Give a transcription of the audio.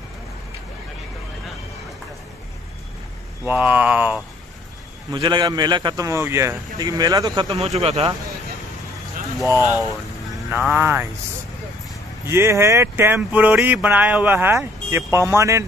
वाह, मुझे लगा मेला ख़त्म हो गया है, लेकिन मेला तो ख़त्म हो चुका था। वाह नाइस, ये है टेम्पोररी बनाया हुआ है, ये परमानेंट।